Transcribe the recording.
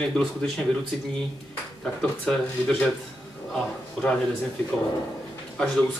Byl skutečně virucidní, tak to chce vydržet a pořádně dezinfikovat. Až do.